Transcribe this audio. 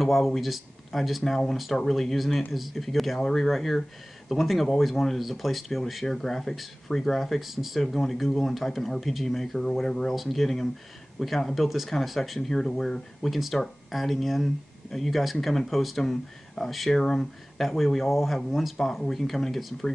A while, but I just now want to start really using it, is if you go to gallery right here, the one thing I've always wanted is a place to be able to share graphics, free graphics, instead of going to Google and typing RPG Maker or whatever else and getting them. We kind of built this kind of section here to where we can start adding in. You guys can come and post them, share them. That way we all have one spot where we can come in and get some free